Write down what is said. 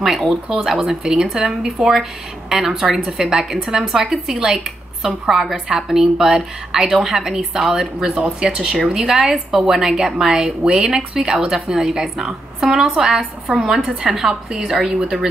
My old clothes, I wasn't fitting into them before, and I'm starting to fit back into them. So I could see like some progress happening, but I don't have any solid results yet to share with you guys. But when I get my weigh next week, I will definitely let you guys know. Someone also asked, from 1 to 10, how pleased are you with the